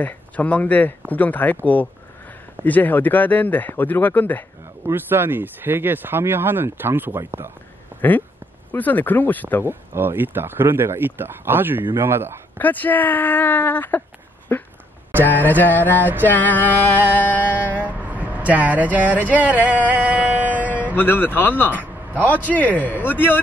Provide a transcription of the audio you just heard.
전망대 구경 다 했고 이제 어디 가야 되는데? 어디로 갈 건데? 울산이 세계 3위 하는 장소가 있다. 에? 울산에 그런 곳이 있다고? 어, 있다. 그런 데가 있다. 아주 유명하다. 가자! 짜라짜라짜 짜라짜라짜라. 뭔데 다 왔나? 다 왔지? 어디야?